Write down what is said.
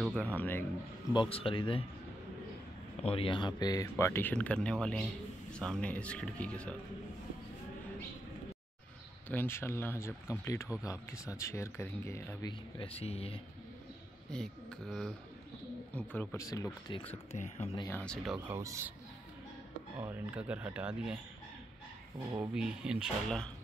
होगा। हमने एक बॉक्स ख़रीदा है और यहाँ पे पार्टीशन करने वाले हैं सामने इस खिड़की के साथ। तो इंशाल्लाह जब कंप्लीट होगा आपके साथ शेयर करेंगे। अभी वैसे ही ये एक ऊपर ऊपर से लुक देख सकते हैं। हमने यहाँ से डॉग हाउस और इनका घर हटा दिया है, वो भी इंशाल्लाह।